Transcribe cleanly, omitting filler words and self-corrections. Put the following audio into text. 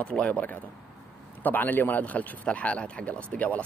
الله وبركاته. طبعا اليوم أنا دخلت شفت الحالات حق الأصدقاء.